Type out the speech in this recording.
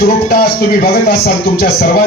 रोपटा आज तुम्ही बघत असाल तुमच्या सर्वांच्या.